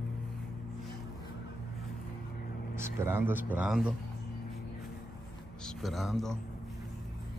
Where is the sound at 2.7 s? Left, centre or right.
Centre.